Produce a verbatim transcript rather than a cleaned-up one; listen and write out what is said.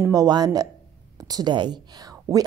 Moan today. We